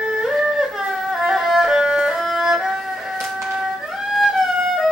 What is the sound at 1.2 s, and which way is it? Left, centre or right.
Music, centre.